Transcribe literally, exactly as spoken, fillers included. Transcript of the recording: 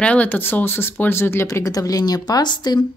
Правило, этот соус используют для приготовления пасты.